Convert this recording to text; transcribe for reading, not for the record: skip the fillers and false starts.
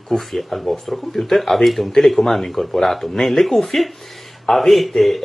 Cuffie al vostro computer, avete un telecomando incorporato nelle cuffie, avete